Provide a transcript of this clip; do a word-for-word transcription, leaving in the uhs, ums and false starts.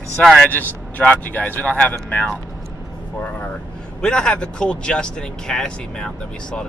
Sorry, I just dropped you guys. We don't have a mount for our... We don't have the cool Justin and Cassie mount that we saw.